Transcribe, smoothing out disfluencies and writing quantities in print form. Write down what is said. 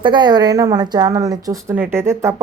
కొత్తగా ఎవరైనా మన ఛానల్ని చూస్తున్నట్టయితే తప్ప.